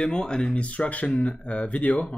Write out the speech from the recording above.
Demo and an instruction video.